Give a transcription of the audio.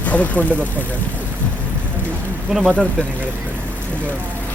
ಅವ್ರ ಕೊಂಡೆ ದಪ್ಪ. ಪುನಃ ಮಾತಾಡ್ತೇನೆ ನಿಗಳ ಹತ್ರ. ಒಂದು.